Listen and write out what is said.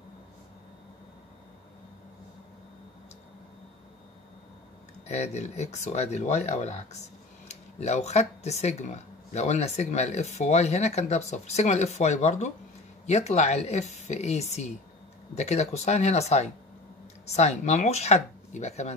ادي ال X وادي ال Y أو العكس. لو خدت سيجما، لو قلنا sigma ال Fy هنا كان ده بصفر، sigma ال Fy برضو يطلع ال F AC، ده كده cosine، هنا sine، sine ما معوش حد يبقى كمان.